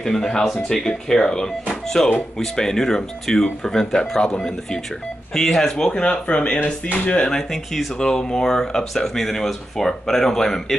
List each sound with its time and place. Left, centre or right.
0.0 s speech: centre
6.2 s speech: left
7.2 s speech: centre